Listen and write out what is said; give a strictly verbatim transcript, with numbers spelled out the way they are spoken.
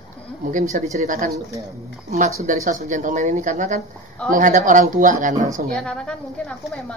Mungkin bisa diceritakan Maksudnya maksud dari sosok gentleman ini, karena kan menghadap Oh, iya. orang tua kan langsung kan. Ya karena kan mungkin aku memang.